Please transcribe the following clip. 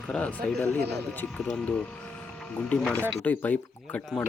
ಸೈಡಲ್ಲಿ ಇನ್ನೊಂದು ಚಿಕ್ಕದೊಂದು ಗುಂಡಿ ಮಾಡಿಸ್ಬಿಟ್ಟು ಈ ಪೈಪ್ ಕಟ್.